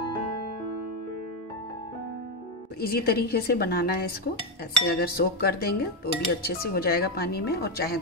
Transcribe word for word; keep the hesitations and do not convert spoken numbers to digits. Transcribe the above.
तो इजी तरीके से बनाना है इसको। ऐसे अगर सोक कर देंगे तो भी अच्छे से हो जाएगा पानी में, और चाहे।